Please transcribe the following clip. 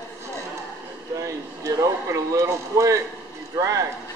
Things get open a little quick, you drag.